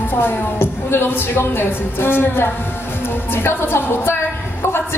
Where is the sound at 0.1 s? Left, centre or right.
Left.